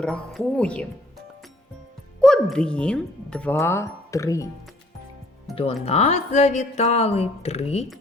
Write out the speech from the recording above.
Рахуємо. Один, два, три. До нас завітали три.